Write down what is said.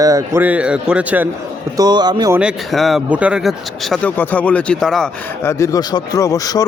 করেছেন। তো আমি অনেক ভোটারের সাথেও কথা বলেছি, তারা দীর্ঘ 17 বছর।